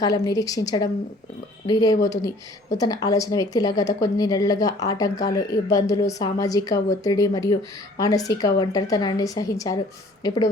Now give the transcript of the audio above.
కాలం నిరీక్షించడం నీరైపోతుంది. నూతన ఆలోచన వ్యక్తిలా గత కొన్ని నెలలుగా ఆటంకాలు, ఇబ్బందులు, సామాజిక ఒత్తిడి మరియు మానసిక ఒంటరితనాన్ని సహించారు. ఇప్పుడు.